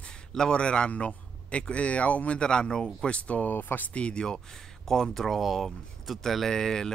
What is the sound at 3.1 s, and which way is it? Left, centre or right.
Speech, left.